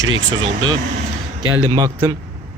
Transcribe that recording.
Egzoz oldu. Geldim baktım.